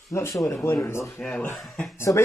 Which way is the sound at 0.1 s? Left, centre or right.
Left.